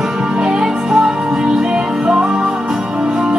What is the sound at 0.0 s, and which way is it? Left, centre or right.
Music, centre.